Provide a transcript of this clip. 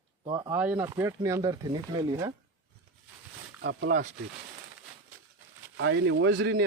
તો આ એના પેટની અંદરથી નીકળેલી છે આ પ્લાસ્ટિક. આ એની ઓઝરીની.